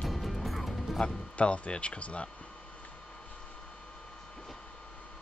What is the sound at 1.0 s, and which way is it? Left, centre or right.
Speech, left.